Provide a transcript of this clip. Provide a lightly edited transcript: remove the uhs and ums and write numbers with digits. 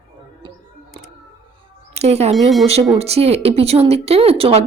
এদিকে আমিও বসে পড়ছি। এই পিছন দিকটা না চট।